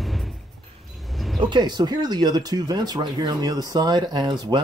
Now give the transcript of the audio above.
Okay, so here are the other two vents right here on the other side as well.